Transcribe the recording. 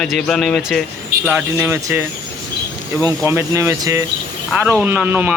Zebra নেমেছে, প্লাটি নেমেছে এবং কমেট নেমেছে, আরও অন্যান্য মাছ।